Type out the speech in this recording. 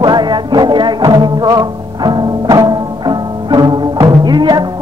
Waaye yàggeen yaa ngi toog. Yirim yàgg.